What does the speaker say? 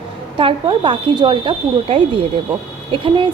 তারপর বাকি জলটা পুরোটাই দিয়ে দেব। এখানে।